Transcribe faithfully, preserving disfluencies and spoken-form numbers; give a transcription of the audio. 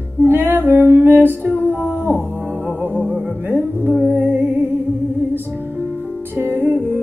Never missed a warm embrace to.